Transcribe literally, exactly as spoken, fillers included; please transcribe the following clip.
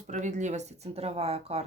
Справедливости, центровая карта.